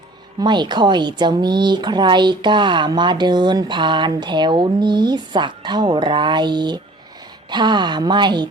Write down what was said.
ไม่ค่อยจะมีใครกล้ามาเดินผ่านแถวนี้สักเท่าไหร่ ถ้าไม่